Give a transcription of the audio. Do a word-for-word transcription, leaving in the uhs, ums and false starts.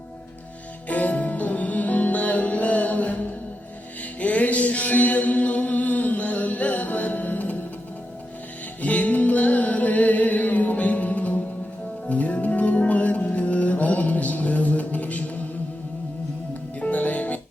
എന്നും നല്ലവൻ യേശു, എന്നും നല്ലവൻ, ഇന്നലെയും ഇന്നും എന്നും നല്ലവൻ. ഇന്നലെയും.